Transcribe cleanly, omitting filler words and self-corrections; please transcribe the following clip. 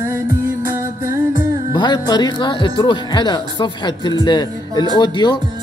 بهاي الطريقة تروح على صفحة ال audio.